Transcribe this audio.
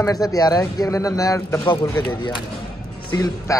मेरे से प्यार है कि अगले ने नया डब्बा खोल के दे दिया, सील पैक।